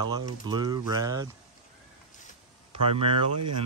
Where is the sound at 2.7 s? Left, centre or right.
Centre.